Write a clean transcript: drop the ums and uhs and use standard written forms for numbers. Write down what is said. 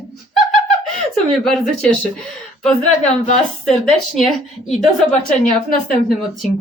Co mnie bardzo cieszy. Pozdrawiam Was serdecznie i do zobaczenia w następnym odcinku.